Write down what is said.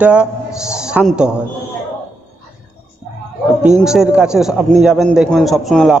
শান্ত হয়। পিংসের কাছে আপনি যাবেন, দেখবেন সবসময়।